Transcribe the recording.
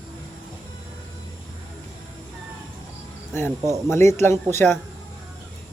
Ayan po, maliit lang po siya.